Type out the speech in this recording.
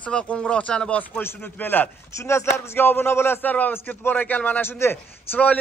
Va qo'ng'iroqchani bosib qo'yishni unutmanglar. Shunda sizlar bizga obuna bo'lasizlar va biz kiritib borayotgan mana shunday chiroyli.